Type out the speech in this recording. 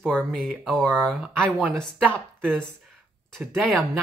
For me, or I want to stop this today. I'm not.